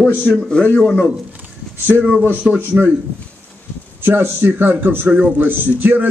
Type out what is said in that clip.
8 районов северо-восточной части Харьковской области. Те